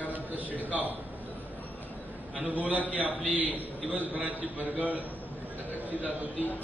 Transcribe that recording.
शिडकाव अनुभवला की आपली दिवसभराची बरगळ लटकली जात होती.